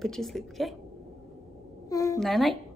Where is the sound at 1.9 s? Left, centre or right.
Centre.